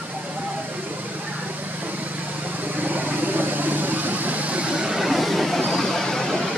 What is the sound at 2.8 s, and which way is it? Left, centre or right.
Vehicle, right.